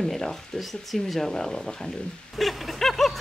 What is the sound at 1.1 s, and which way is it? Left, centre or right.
Speech, centre.